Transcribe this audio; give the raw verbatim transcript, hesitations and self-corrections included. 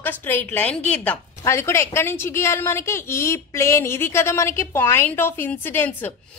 ఒక straight line గీద్దాం. అది కూడా ఎక్కడి నుంచి గీయాలి మనకి? ఈ ప్లేన్ ఇది కదా మనకి point of incidence.